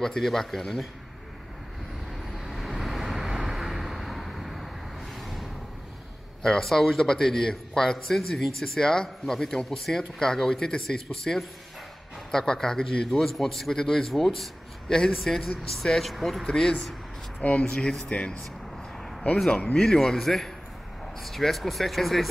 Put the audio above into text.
Bateria bacana, né? Aí, ó, a saúde da bateria 420 CCA, 91%, carga 86%, tá com a carga de 12,52 volts e a resistência de 7,13 ohms de resistência. Ohms não, miliohms, né? Se tivesse com 7 ohms de